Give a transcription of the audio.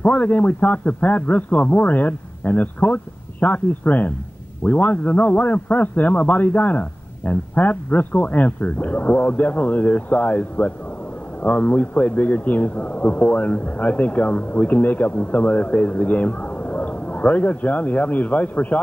Before the game, we talked to Pat Driscoll of Moorhead and his coach, Shocky Strand. We wanted to know what impressed them about Edina, and Pat Driscoll answered. Well, definitely their size, but we've played bigger teams before, and I think we can make up in some other phase of the game. Very good, John. Do you have any advice for Shocky?